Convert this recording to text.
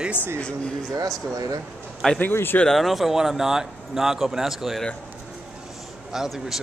Macy's and use their escalator. I think we should. I don't know if I want to not knock up an escalator. I don't think we should.